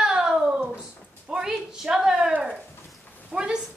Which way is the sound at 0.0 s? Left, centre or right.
Centre.